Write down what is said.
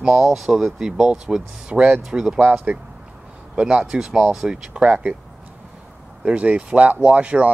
Small so that the bolts would thread through the plastic, but not too small so you crack it. There's a flat washer on